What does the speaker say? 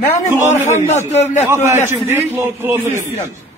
Mənim arxamda dövlət, dövlətçilik, üzr istəyirəm.